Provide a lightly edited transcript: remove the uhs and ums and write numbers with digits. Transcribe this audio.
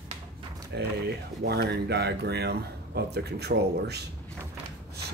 A wiring diagram of the controllers.